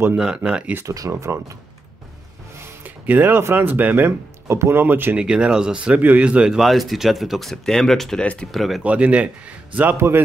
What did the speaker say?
Na istočnom frontu. General Franz Beme, opunomoćeni general za Srbiju, izdao je 24. septembra 1941. godine zapovest.